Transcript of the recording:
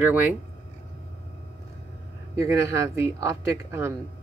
Wing. You're going to have the optic.